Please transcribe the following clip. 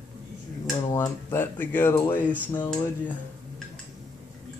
You wouldn't want that to go to waste now, would you?